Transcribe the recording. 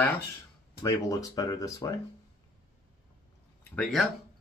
Label looks better this way. But yeah,